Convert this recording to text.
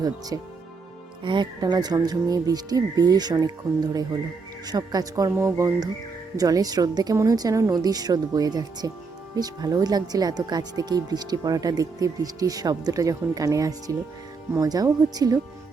হচ্ছে। একটানা ঝমঝমিয়ে বৃষ্টি বেশ অনেকক্ষণ ধরে হলো। সব কাজকর্মও বন্ধ। জলের স্রোত দেখে মনে হচ্ছে যেন নদীর স্রোত বয়ে যাচ্ছে। বেশ ভালোই লাগছিল এত কাছ থেকে এই বৃষ্টি পড়াটা দেখতে, বৃষ্টির শব্দটা যখন কানে আসছিল মজাও হচ্ছিল।